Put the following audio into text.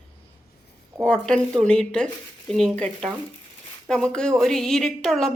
Cotton തുണിയിട്ട് ഇനിയും കെട്ടാം. നമുക്ക് ഒരു ഇരുട്ടുള്ള.